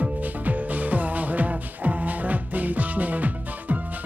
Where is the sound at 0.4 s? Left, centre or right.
Right.